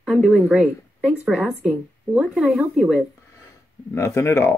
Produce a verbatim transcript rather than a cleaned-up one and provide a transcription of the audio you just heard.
I'm doing great. Thanks for asking. What can I help you with? Nothing at all.